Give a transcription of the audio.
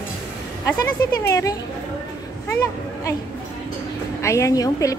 Asa na si Timere? Hala, ay. Ayan yung Philippine.